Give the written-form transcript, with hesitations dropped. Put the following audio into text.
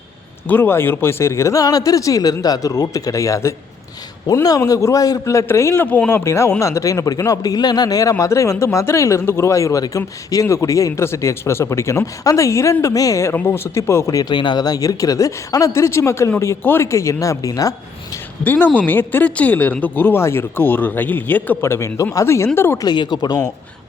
குருவாயூர் போய் சேர்கிறது. ஆனால் திருச்சியிலிருந்து அது ரூட்டு கிடையாது. ஒன்று அவங்க குருவாயூரில் ட்ரெயினில் போகணும் அப்படின்னா ஒன்று அந்த ட்ரெயினை பிடிக்கணும். அப்படி இல்லைன்னா நேராக மதுரை வந்து மதுரையிலிருந்து குருவாயூர் வரைக்கும் இயங்கக்கூடிய இன்டர்சிட்டி எக்ஸ்பிரஸை பிடிக்கணும். அந்த இரண்டுமே ரொம்பவும் சுற்றி போகக்கூடிய ட்ரெயினாக தான் இருக்கிறது. ஆனால் திருச்சி மக்களினுடைய கோரிக்கை என்ன அப்படின்னா, தினமுமே திருச்சியிலிருந்து குருவாயூருக்கு ஒரு ரயில் இயக்கப்பட வேண்டும். அது எந்த ரூட்டில் இயக்கப்படும்?